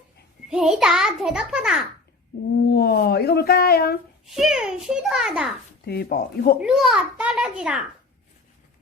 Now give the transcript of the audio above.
回答 대답하다. 우와, 이거 뭘까요? 试 시도하다. 대박. 이거. 落 떨어지다.